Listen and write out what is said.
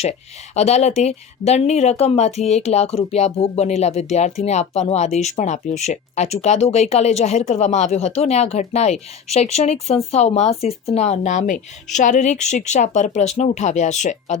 છે. અદાલતે દંડની રકમમાંથી 1 લાખ રૂપિયા ભોગ બનેલા વિદ્યાર્થીને આપવાનો આદેશ પણ આપ્યો છે. આ ચુકાદો ગઈકાલે જાહેર કરવામાં આવ્યો હતો અને આ ઘટનાએ શૈક્ષણિક સંસ્થાઓમાં શિસ્તના નામે શારીરિક શિક્ષા પર પ્રશ્ન ઉઠાવ્યા છે.